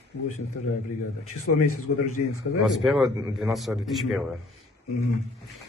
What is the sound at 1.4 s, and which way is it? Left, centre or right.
Speech, left.